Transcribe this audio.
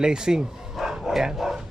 Blessing. Yan.